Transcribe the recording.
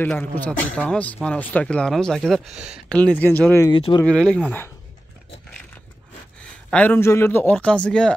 Ko'rsatib o'tamiz. Mana ustakilarimiz, akalar, qilinayotgan jarayonga e'tibor beraylik mana. Ayrim joylarda orqasiga.